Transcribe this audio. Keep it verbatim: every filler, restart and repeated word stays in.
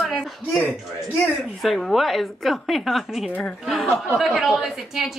Get it, get it. He's like, what is going on here? Look at all this attention.